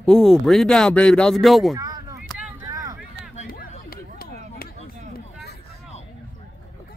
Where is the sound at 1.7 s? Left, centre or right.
Centre.